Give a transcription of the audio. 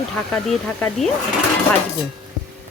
ঢাকা দিয়ে ঢাকা দিয়ে ভাজবো।